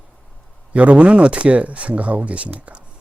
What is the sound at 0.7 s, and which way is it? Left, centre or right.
Speech, right.